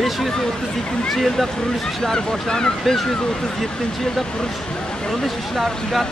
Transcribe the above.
532-yilda qurilish ishlari boshlanib, 537-yilda qurilish ishlari.